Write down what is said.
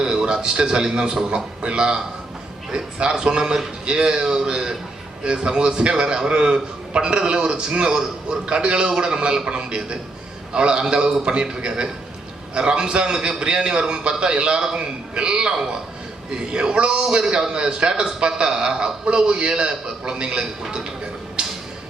ஒரு அதிர்ஷ்டசாலின்னு தான் சொல்லணும். எல்லாம் சார் சொன்ன மாதிரி ஒரு சமூக சேவர் அவர் பண்ணுறதுல ஒரு சின்ன ஒரு கடுகளவு கூட நம்மளால் பண்ண முடியாது. அவ்வளோ அந்த அளவுக்கு பண்ணிகிட்டு இருக்காரு. ரம்ஜானுக்கு பிரியாணி வரும்னு பார்த்தா எல்லாருக்கும் எல்லாம் எவ்வளோ பேருக்கு அந்த ஸ்டேட்டஸ் பார்த்தா அவ்வளவு ஏழை குழந்தைங்களுக்கு கொடுத்துட்ருக்காரு.